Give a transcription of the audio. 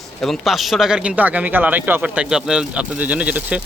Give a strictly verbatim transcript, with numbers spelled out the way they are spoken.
এবং পাঁচশো টাকার কিন্তু আগামীকাল আরেকটা অফার থাকবে আপনাদের আপনাদের জন্য, যেটা হচ্ছে।